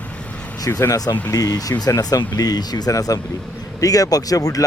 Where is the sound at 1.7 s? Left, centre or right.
Left.